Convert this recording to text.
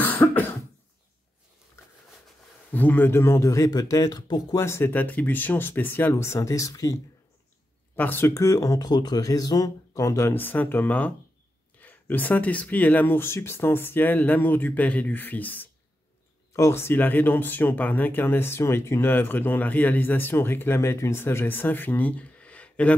Vous me demanderez peut-être pourquoi cette attribution spéciale au Saint-Esprit. Parce que, entre autres raisons, qu'en donne saint Thomas, le Saint-Esprit est l'amour substantiel, l'amour du Père et du Fils. Or, si la rédemption par l'incarnation est une œuvre dont la réalisation réclamait une sagesse infinie, elle a